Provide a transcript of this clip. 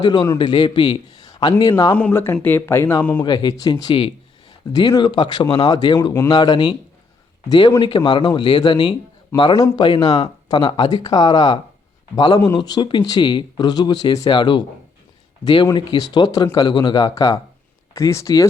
నుండి లేపి అన్ని నామముల కంటే పైనామముగా హెచ్చించి దీనుల పక్షమున దేవుడు ఉన్నాడని, దేవునికి మరణం లేదని, మరణం పైన తన అధికార బలమును చూపించి రుజువు చేశాడు. దేవునికి స్తోత్రం కలుగునుగాక. క్రీస్తు.